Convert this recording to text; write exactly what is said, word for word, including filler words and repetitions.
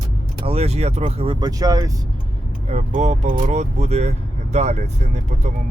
Але ж я трохи вибачаюсь, е, бо поворот буде далі. Це не по тому.